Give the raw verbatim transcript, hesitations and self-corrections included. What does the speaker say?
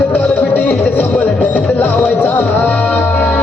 Dolby DJ संबळ गल्लीत लावायचा.